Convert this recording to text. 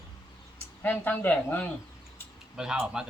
แห้งตั้งแดงนั่น บ่เท่าออกมา